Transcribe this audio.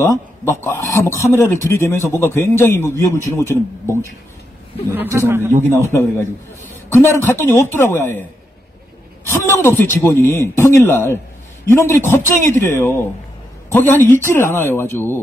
막 카메라를 들이대면서 뭔가 굉장히 뭐 위협을 주는 것처럼 멍청. 네, 죄송합니다. 욕이 나오려고 그래가지고. 그날은 갔더니 없더라고요, 아예. 한 명도 없어요, 직원이. 평일날. 이놈들이 겁쟁이들이에요. 거기 한 있지를 않아요, 아주.